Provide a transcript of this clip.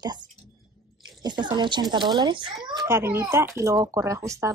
Esta sale $80, cadenita y luego correa ajustable.